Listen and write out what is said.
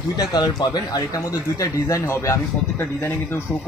দুইটা কালার পাবেন, আর এটার মধ্যে দুইটা ডিজাইন হবে। আমি প্রত্যেকটা ডিজাইনে কিন্তু শো।